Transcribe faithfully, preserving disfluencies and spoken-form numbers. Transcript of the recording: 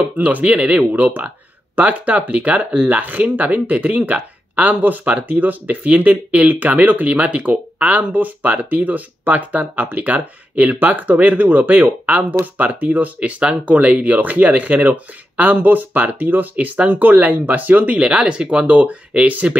Nos viene de Europa, pacta aplicar la Agenda veinte treinta. Ambos partidos defienden el camelo climático. Ambos partidos pactan aplicar el Pacto Verde Europeo. Ambos partidos están con la ideología de género. Ambos partidos están con la invasión de ilegales, que cuando eh, se